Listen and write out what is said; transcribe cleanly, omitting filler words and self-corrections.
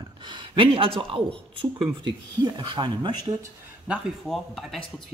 Wenn ihr also auch zukünftig hier erscheinen möchtet, nach wie vor bei Bestwoods.